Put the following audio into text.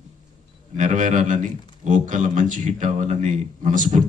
నెరవేరాలని, ఓ కల మంచి హిట్ అవ్వాలని మనస్ఫూర్తి.